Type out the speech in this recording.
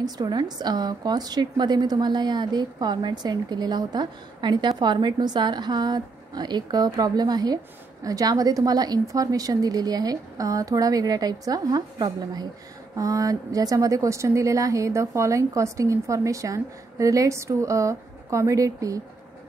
Students, cost शीटमध्ये मी तुम्हाला याआधी एक फॉर्मॅट सेंड केलेला होता आणि त्या फॉर्मॅटनुसार हा एक प्रॉब्लेम आहे, ज्यामध्ये तुम्हाला इन्फॉर्मेशन दिलेली आहे. थोडा वेगळ्या टाईपचा हा प्रॉब्लेम आहे, ज्याच्यामध्ये क्वेश्चन दिलेला आहे, "The following costing information relates to a commodity."